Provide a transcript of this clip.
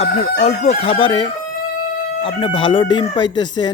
আপনার অল্প খাবারে আপনি ভালো ডিম পাইতেছেন।